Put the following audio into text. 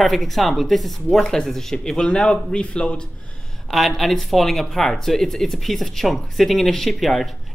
Perfect example. This is worthless as a ship. It will now refloat and it's falling apart. So it's a piece of chunk sitting in a shipyard.